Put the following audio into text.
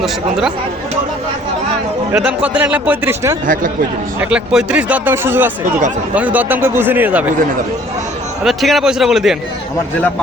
দর্শক বন্ধুরা, এর দাম কত? 1,35,000 না? হ্যাঁ, 1,35,000। 1,35,000, দরদামের সুযোগ আছে। সুযোগ আছে। দর্শক দরদাম করে বুঝে নিয়ে যাবে। বুঝে নিয়ে যাবে। আপনার ঠিকানা পয়সাটা বলে দিন। আমার জেলা।